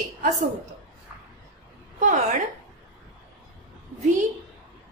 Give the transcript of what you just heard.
असं होतं. पण व्ही.